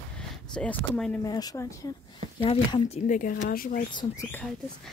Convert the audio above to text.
Zuerst kommen meine Meerschweinchen. Ja, wir haben die in der Garage, weil es sonst zu kalt ist.